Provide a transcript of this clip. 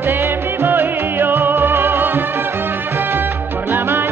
De mi bohío. Por la mañana.